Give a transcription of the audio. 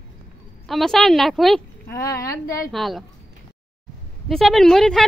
આમાં સાણ નાખવું. હા, નાખ દે. હાલો દિશાબેન, મુરી.